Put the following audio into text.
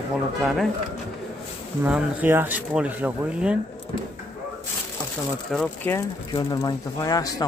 Holatlari mana bunaqa yaxshi poliklar qo'yilgan. Avtomat korobka, Pioneer magnitofon yaxshidan.